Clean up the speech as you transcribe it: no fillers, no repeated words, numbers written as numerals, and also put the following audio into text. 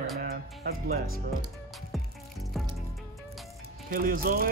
Man. That's blessed, bro. Paleozoic.